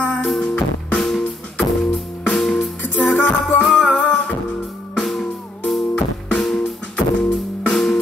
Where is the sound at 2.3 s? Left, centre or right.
Centre.